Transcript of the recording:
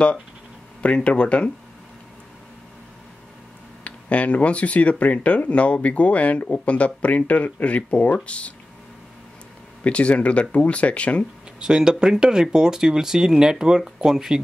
The printer button, and once you see the printer, now we go and open the printer reports, which is under the tool section. So in the printer reports you will see network config.